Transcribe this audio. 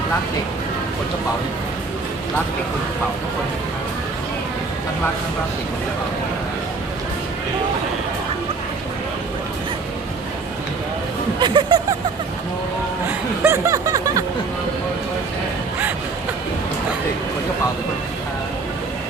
รักเด็กขนกระเป๋า รักเด็กขนกระเป๋าทุกคนนะครับ ทั้งรักทั้งรักเด็กขนกระเป๋า รักเด็กขนกระเป๋าทุกคนนะครับ